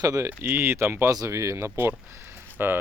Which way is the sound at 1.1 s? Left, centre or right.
Right.